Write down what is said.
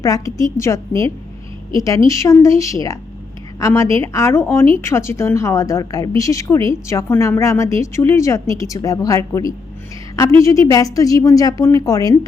প্রাকৃতিক যত্নের এটা নিঃসন্দেহে সেরা। আমাদের আরও অনেক সচেতন হওয়া দরকার, বিশেষ করে যখন আমরা আমাদের চুলের যত্নে কিছু ব্যবহার করি। আপনি যদি ব্যস্ত জীবনযাপন করেন।